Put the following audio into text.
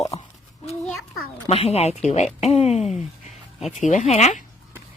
มาให้ยายถือไว้ เออ ยายถือไว้ให้นะ